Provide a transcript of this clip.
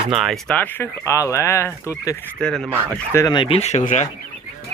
Найстарших, але тут тих 4 нема, а 4 найбільших вже.